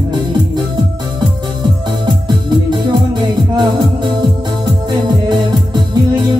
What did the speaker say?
Nguyện cho ngày tháng êm đềm như những.